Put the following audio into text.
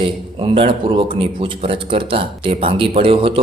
ઊંડાણપૂર્વકની પૂછપરછ કરતા તે ભાંગી પડ્યો હતો.